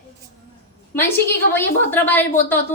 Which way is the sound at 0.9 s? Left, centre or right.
Centre.